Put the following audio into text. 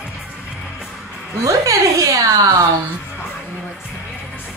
Look at him!